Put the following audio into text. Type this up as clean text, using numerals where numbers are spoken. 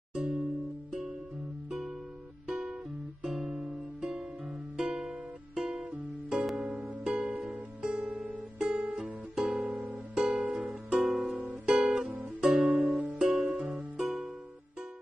(no speech)